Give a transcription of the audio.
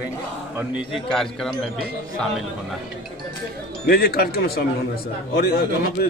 और निजी कार्यक्रम में भी शामिल होना है। निजी कार्यक्रम में शामिल होना है सर। और यहाँ पे।